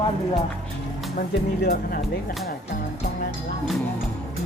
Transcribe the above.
ว่าเรือ มันจะมีเรือขนาดเล็กและขนาดกลางต้องแล่นล่าง